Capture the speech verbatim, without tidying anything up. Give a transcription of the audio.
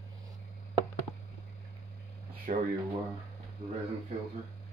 Show you uh, the resin filter.